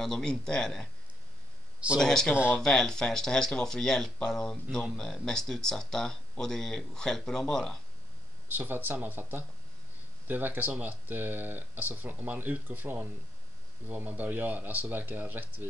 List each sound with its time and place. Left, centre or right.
0.0 s speech: centre
2.0 s speech: centre
8.5 s speech: right